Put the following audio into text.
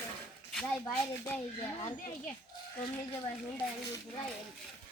যাই বাইরে যাই গে আর কমনি যে ভাই হুন্ডা ঘুরাই।